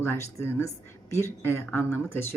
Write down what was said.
Ulaştığınız bir anlamı taşıyor.